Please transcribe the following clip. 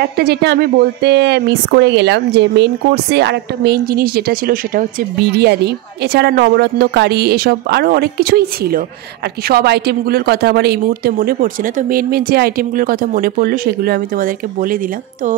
একটা যেটা আমি বলতে মিস করে গেলাম যে মেন কোর্সে আর একটা মেইন জিনিস যেটা ছিল সেটা হচ্ছে বিরিয়ানি। এছাড়া নবরত্ন কারি, এসব আরও অনেক কিছুই ছিল আর কি। সব আইটেমগুলোর কথা আমার এই মুহূর্তে মনে পড়ছে না, তো মেন মেন যে আইটেমগুলোর কথা মনে পড়লো সেগুলো আমি তোমাদেরকে বলে দিলাম। তো।